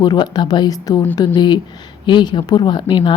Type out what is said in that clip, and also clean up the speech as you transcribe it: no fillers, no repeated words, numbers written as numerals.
అపూర్వ దబాయిస్తూ ఉంటుంది. ఏ అపూర్వ, నీ